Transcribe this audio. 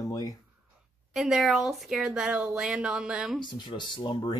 And they're all scared that it'll land on them. Some sort of slumbering.